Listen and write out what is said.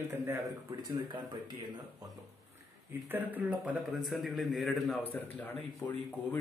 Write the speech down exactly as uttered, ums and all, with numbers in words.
തന്നെ അവർക്ക് പിടിച്ചു നിൽക്കാൻ പറ്റിയെന്ന് വന്നു. ഇത്തരത്തിലുള്ള പല പ്രതിസന്ധികളെ നേരിടുന്ന അവസരത്തിലാണ് ഇപ്പോൾ ഈ കോവിഡ്.